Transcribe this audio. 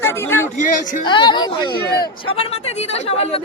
সবার মাথায় দিয়ে দাও, সবার মাথায়।